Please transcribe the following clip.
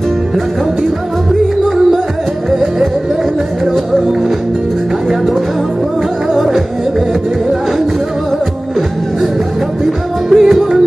La cautivaba primo el mes de enero, allá todas las flores del año. La cautivaba primo el